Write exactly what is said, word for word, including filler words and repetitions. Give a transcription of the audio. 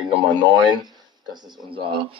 Die Nummer neun, das ist unser